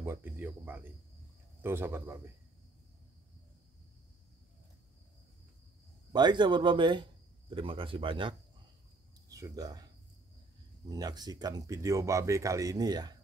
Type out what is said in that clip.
Buat video kembali. Tuh sahabat Babe. Baik sahabat Babe, terima kasih banyak sudah menyaksikan video Babe kali ini ya.